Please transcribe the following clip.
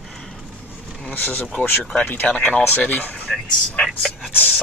This is, of course, your crappy town of Kanawha City. It sucks. That